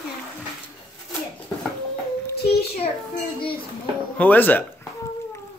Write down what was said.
Yes. T-shirt for this boy. Who is it?